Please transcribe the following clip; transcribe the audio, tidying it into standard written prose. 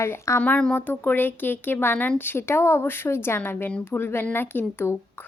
আর আমার মতো করে কে কে বানান সেটাও অবশ্যই জানাবেন, ভুলবেন না কিন্তু।